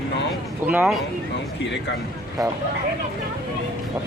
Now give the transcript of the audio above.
น้อง กลุ่มน้อง น้องขี่ด้วยกัน ครับ